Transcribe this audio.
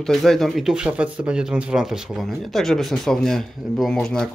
Tutaj zejdą i tu w szafeczce będzie transformator schowany, nie? Tak, żeby sensownie było można.